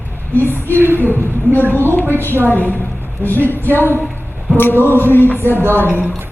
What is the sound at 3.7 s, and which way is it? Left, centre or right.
Speech, left.